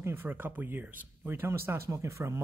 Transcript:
For a couple years, or you tell them to stop smoking for a month.